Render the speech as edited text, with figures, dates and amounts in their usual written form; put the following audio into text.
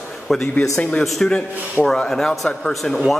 Whether you be a St. Leo student or an outside person.